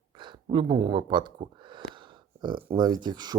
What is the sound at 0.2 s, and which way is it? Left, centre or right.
Speech, centre.